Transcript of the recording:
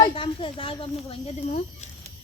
দাম করে যাই আপনাকে ভেঙে দিমু।